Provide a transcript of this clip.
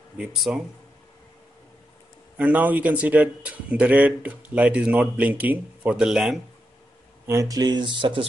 Beep sound. And now you can see that the red light is not blinking for the lamp, and it is successful.